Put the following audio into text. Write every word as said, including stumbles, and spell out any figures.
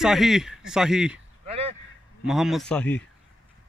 Sahi, Sahi, Mohammad Sahi.